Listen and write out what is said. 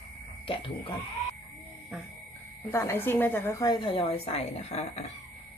แกะถุงก่อน อ่ะ น้ำตาลไอซิ่งแม่จะค่อยๆทยอยใส่นะคะอ่ะ